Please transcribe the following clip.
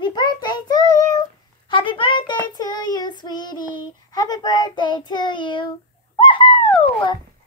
Happy birthday to you. Happy birthday to you, sweetie. Happy birthday to you. Woohoo!